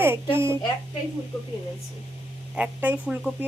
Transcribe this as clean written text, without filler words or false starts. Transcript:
কি? একটাই ফুলকপি এনেছি। একটাই ফুলকপি।